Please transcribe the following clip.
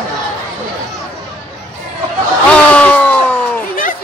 Oh!